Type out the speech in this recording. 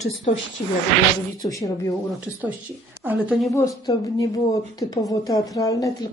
Uroczystości, jak dla rodziców się robiło uroczystości. Ale to nie było typowo teatralne, tylko